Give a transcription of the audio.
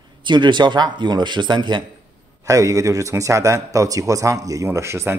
静置消杀用了13天，还有一个就是从下单到集货仓也用了13。